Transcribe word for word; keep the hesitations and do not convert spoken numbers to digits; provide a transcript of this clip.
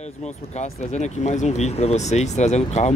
Irmãos por casa, trazendo aqui mais um vídeo pra vocês, trazendo um carro.